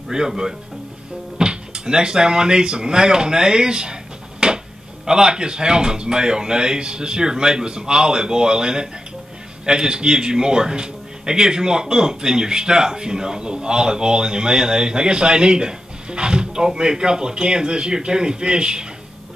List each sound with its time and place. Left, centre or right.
0.1 s speech: centre
4.4 s a sound: centre
5.0 s speech: centre